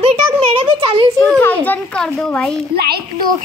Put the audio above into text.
अभी तक मेरे भी 40 2000 कर दो भाई, लाइक दो।